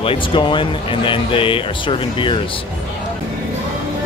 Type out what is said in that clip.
Lights going, and then they are serving beers.